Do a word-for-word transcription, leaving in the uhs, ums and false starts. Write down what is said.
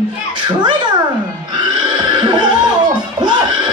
Trigger! Whoa! Whoa!